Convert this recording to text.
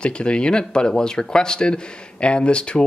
Particular unit, but it was requested, and this tool